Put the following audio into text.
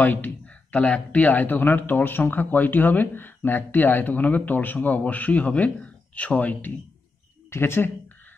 6টি। তাহলে একটি আয়তঘনের তল সংখ্যা কয়টি হবে? না, একটি আয়তঘনকের তল সংখ্যা অবশ্যই হবে 6টি। ঠিক আছে।